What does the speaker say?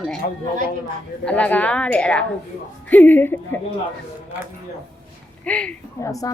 အလကားတဲ့အဲ့ဒါ။ အဲ့တော့စား။